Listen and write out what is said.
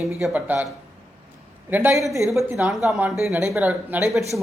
நியமிக்கப்பட்டார். 2024ஆம் ஆண்டு நடைபெற்று.